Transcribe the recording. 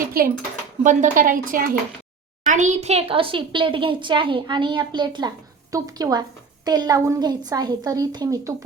Flame बंद करायची आहे आणि इथे एक अशी प्लेट घ्यायची आहे आणि या प्लेटला तूप किंवा तेल लावून घ्यायचं आहे. तर इथे मी तूप.